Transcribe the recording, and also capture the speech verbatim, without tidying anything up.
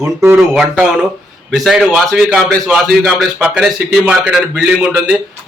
Guntur one town beside Vasavi complex Vasavi complex పక్కనే city market అనే building ఉంటుంది.